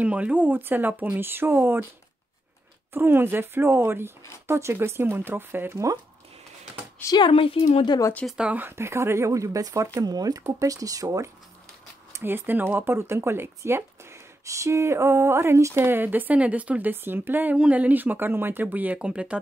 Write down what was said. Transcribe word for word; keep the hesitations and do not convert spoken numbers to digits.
Animăluțe, la pomișori, frunze, flori, tot ce găsim într-o fermă. Și ar mai fi modelul acesta pe care eu îl iubesc foarte mult, cu peștișori. Este nou apărut în colecție și uh, are niște desene destul de simple, unele nici măcar nu mai trebuie completate.